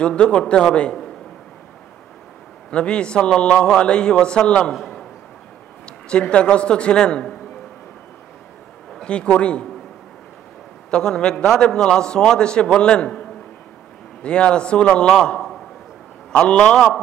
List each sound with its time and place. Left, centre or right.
0.0 s a man's voice: centre
2.7 s a man's voice: left
4.7 s a sound: centre
5.9 s a man's voice: centre
9.0 s a man's voice: left
10.9 s a man's voice: centre
14.2 s a man's voice: left